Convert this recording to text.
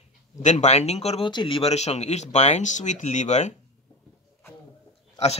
দেন binding করবে হচ্ছে লিভারের সঙ্গে, it's binds with liver. আচ্ছা।